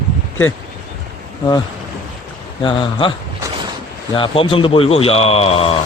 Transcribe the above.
오케이. 야, 범성도 보이고, 야.